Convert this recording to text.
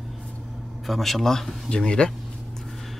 فما شاء الله جميلة.